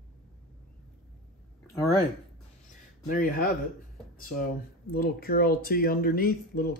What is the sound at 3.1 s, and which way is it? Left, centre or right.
Speech, left.